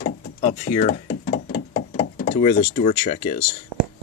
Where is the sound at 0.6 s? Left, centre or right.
Centre.